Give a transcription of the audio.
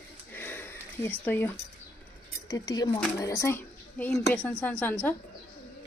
यस्तो यो त्यत्तिकै महँगो रहेछ है। यो इम्प्रेसन सानो सानो छ।